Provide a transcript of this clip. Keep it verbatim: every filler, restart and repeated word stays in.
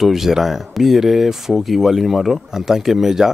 Gérant ye. N b'i yɛrɛ fo k'i waleɲuman dɔn en tant que média.